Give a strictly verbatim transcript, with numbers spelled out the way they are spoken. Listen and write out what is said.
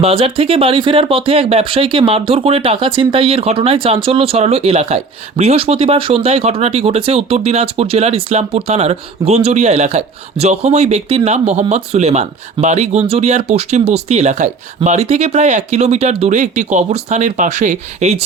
বাজার থেকে বাড়ি ফেরার পথে এক ব্যবসায়ীকে মারধর করে টাকা ছিনতাইয়ের ঘটনায় চাঞ্চল্য ছড়ালো এলাকায়। বৃহস্পতিবার সন্ধ্যায় ঘটনাটি ঘটেছে উত্তর দিনাজপুর জেলার ইসলামপুর থানার গুঞ্জরিয়া এলাকায়। জখম ওই ব্যক্তির নাম মোহাম্মদ সুলেমান, বাড়ি গুঞ্জরিয়ার পশ্চিম বস্তি এলাকায়। বাড়ি থেকে প্রায় এক কিলোমিটার দূরে একটি কবরস্থানের পাশে এই।